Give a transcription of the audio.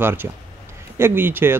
Zwarcia. Jak widzicie, ja